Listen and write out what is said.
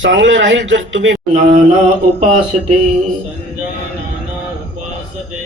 चांगलं राहील जर तुम्ही नाना उपासते. संजानाना उपासते.